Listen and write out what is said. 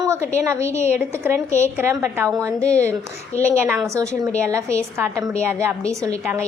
அவங்கக்கிட்டே நான் வீடியோ எடுத்துக்கிறேன்னு கேட்குறேன். பட் அவங்க வந்து இல்லைங்க, நாங்கள் சோஷியல் மீடியாவில் ஃபேஸ் காட்ட முடியாது அப்படின்னு சொல்லிட்டாங்க.